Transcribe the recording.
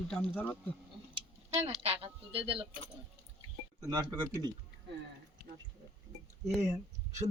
টানতে পারবো তো? হ্যাঁ না, কাকা তুলে দিল তো। নষ্ট করতে নি। হ্যাঁ, নষ্ট করতে। এ।